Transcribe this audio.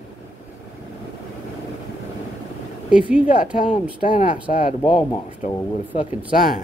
If you got time to stand outside the Walmart store with a fucking sign.